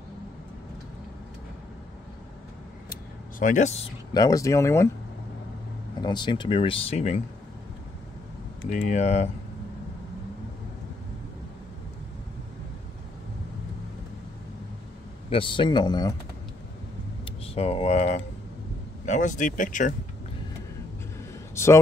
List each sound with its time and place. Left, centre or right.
2.9 s speech: left; by 4.8 s centre
5.9 s speech: centre
8.6 s speech: left
15.2 s speech: left
17.2 s speech: left